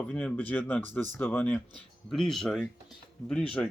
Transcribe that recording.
Powinien być jednak zdecydowanie bliżej.